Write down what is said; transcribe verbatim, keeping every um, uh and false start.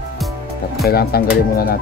Kailangan tanggalin muna natin.